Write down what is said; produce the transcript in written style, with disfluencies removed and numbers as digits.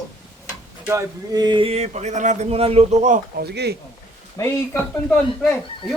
Ito, ipakita natin muna ang luto ko. O sige. May karton doon, pre. Ayun.